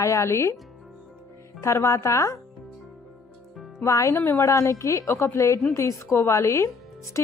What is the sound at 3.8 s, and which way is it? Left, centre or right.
Speech, left.